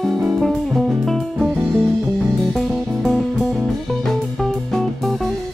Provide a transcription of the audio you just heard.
(no speech)